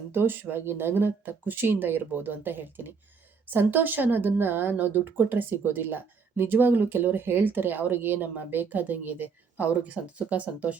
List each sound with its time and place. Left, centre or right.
0.1 s a woman's voice: right